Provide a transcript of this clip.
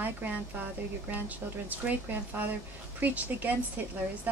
My grandfather, your grandchildren's great-grandfather, preached against Hitler. Is that